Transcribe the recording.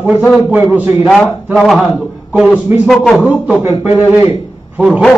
Fuerza del Pueblo seguirá trabajando con los mismos corruptos que el PLD forjó.